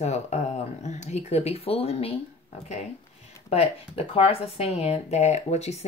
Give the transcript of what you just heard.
So he could be fooling me, okay? But the cards are saying that what you see.